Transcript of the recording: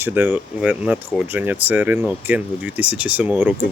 Чудове надходження. Це Renault Kangoo 2007 року.